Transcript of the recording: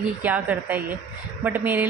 कि क्या करता है ये, बट मेरे।